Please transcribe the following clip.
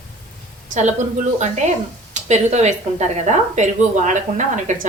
చల్ల పునుగులు అంటే పెరుగుతో వేసుకుంటారు కదా, పెరుగు వాడకుండా మనం ఇక్కడ.